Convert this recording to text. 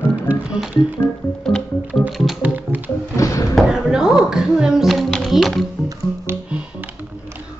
Now Crimson Bee.